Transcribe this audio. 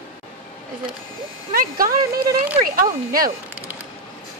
Is it? My God, I made it angry. Oh no.